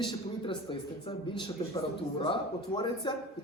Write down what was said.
Більше повітря стиснеться, більша температура утвориться.